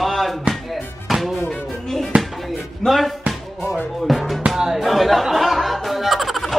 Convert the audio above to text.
1, 2, 3, North! 4, 5. Wala. Wala.